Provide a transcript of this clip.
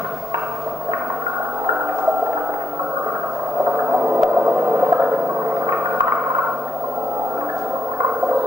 (no speech)